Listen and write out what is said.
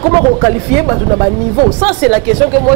Comment qualifier bato na baniveau? Ça, c'est la question que moi.